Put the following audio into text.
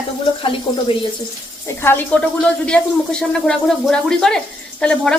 এতগুলো খালি কোটো বেরিয়েছে। এই খালি কোটোগুলো যদি এখন মুখের সামনে ঘোরাঘুরি করে, তাহলে ভরা।